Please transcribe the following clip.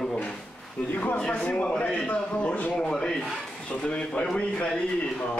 Егор, спасибо, блядь, это было очень. Егорыч, Что ты мне Мы выиграли!